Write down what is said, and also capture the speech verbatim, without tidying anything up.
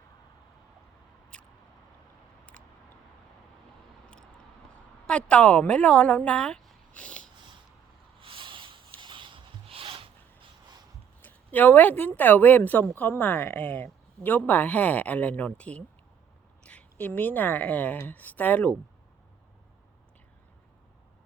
ไปต่อไม่รอแล้วนะ Jag vet inte vem som kommer jobba här eller någonting. I mina ställrum.